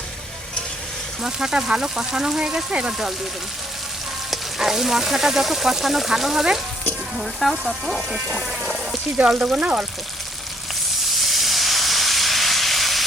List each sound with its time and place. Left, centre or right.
1.2 s speech: centre
4.3 s frying: centre
9.1 s speech: centre
11.1 s steam: centre